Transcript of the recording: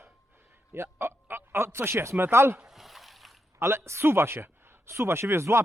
O, coś jest, metal? Ale suwa się. Suwa się, wiesz, złap.